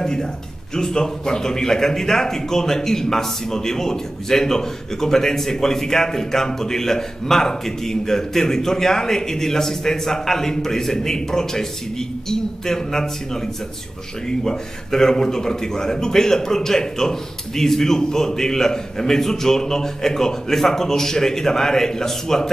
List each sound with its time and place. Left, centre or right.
0.0 s a sound: centre
0.7 s speech: centre
14.4 s speech: centre